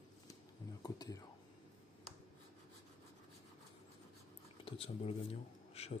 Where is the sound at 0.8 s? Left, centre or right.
Centre.